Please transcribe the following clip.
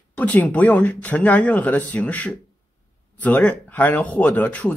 不仅不用承担任何的刑事责任，还能获得出。